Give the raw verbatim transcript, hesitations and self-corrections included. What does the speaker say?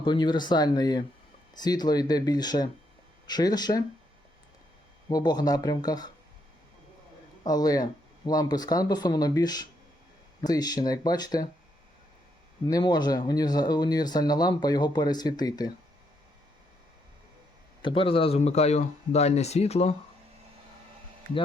Універсальної світло йде більше ширше в обох напрямках, але лампи з канбусом воно більш насичене. Як бачите, не може універсальна лампа його пересвітити. Тепер зразу вмикаю дальнє світло.